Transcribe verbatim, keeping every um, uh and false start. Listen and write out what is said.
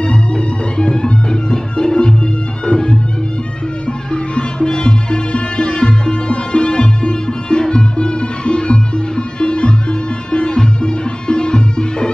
(no speech)